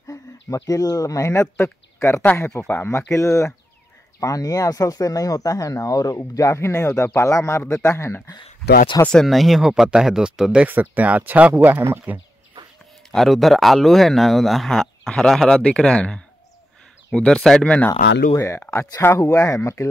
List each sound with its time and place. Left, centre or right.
0.0 s speech: left
4.2 s speech: left
6.1 s speech: left
9.1 s speech: centre
10.6 s speech: right
13.1 s speech: centre
17.8 s speech: left